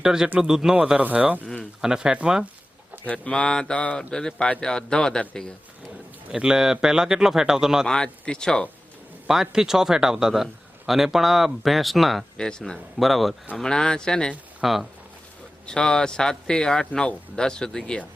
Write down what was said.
Litre જેટલું દૂધનો વધારો થયો. અને ફેટમાં? ફેટમાં તો 5, અડધો વધારે થઈ ગયો. એટલે પહેલા કેટલો ફેટ આવતો? 5થી 6. 5થી 6 ફેટ આવતા હતા, અને પણ આ ભેંસના? ભેંસના. બરાબર. હમણાં છે ને 6, 7થી 8, 9, 10 સુધી ગયા.